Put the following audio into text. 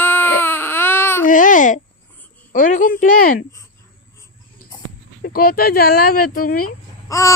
হ্যাঁ, ওরকম প্ল্যান। কত জ্বালাবে তুমি?